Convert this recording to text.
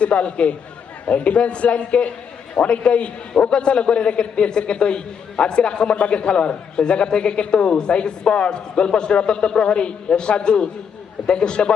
দলকে ডিফেন্স লাইনকে অনেকটাই ওগোছালো করে রেখে দিয়েছে কিন্তু এই আজকের আক্রমণ ভাগের খেলোয়াড়। সেই জায়গা থেকে কিন্তু সাইক স্পোর্টস গোলপোস্টের অত্যন্ত প্রহরী সাজু দেখে শুনে।